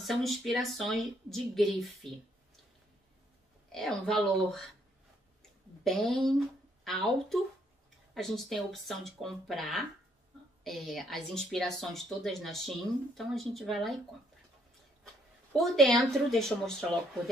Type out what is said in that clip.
São inspirações de grife. É um valor bem alto. A gente tem a opção de comprar as inspirações todas na Shein, então a gente vai lá e compra. Por dentro, deixa eu mostrar logo por dentro.